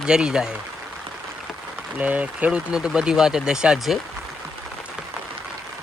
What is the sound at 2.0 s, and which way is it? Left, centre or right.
Speech, centre.